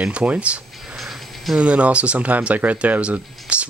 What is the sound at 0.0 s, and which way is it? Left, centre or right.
Speech, right.